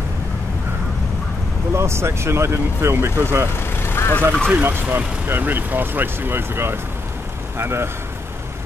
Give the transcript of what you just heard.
The last section I didn't film because I was having too much fun, going really fast, racing loads of guys, and